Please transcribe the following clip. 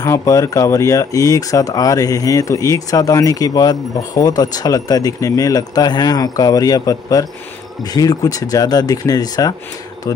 यहाँ पर कांवरिया एक साथ आ रहे हैं, तो एक साथ आने के बाद बहुत अच्छा लगता है दिखने में, लगता है हाँ कांवरिया पथ पर भीड़ कुछ ज़्यादा दिखने जैसा। तो।